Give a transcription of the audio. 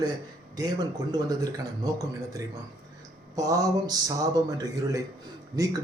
தேவன் கொண்டு வந்ததற்கான நோக்கம் என்ன தெரியுமா? பாவம் சாபம் என்ற இருளை நீக்கும்.